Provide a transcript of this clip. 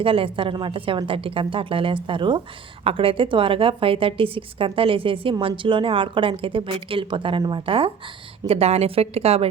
లేస్తారనమాట. 7:30కి అంతా అట్లా లేస్తారు. అక్కడైతే త్వరగా 5:30, 6కి అంతా లేసేసి మంచులోనే ఆడుకోవడానికి అయితే బయటికి వెళ్ళిపోతారనమాట. ఇంకా దాని ఎఫెక్ట్ కాబట్టి.